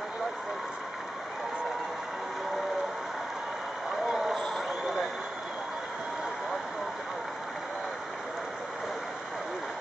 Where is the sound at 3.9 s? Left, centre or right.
Centre.